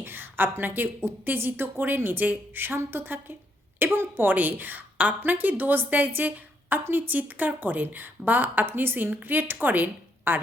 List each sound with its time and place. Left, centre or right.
0.0 s a woman's voice: right